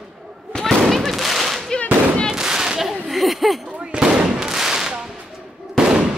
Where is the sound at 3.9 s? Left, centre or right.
Centre.